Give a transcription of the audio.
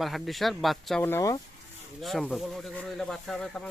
হাড্ডিসার বাচ্চাও নেওয়া সম্ভব। ডবল বডি গরু এলা বাচ্চা হবে।